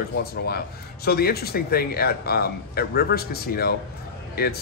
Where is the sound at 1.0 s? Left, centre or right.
Left.